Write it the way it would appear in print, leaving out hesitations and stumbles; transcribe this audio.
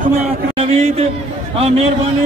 نوید، مہربانی۔